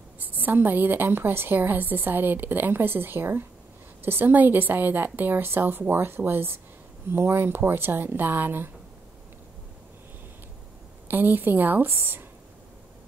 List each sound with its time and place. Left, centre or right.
0.2 s a woman's voice: right
11.1 s a woman's voice: right